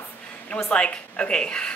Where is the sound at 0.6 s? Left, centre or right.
Left.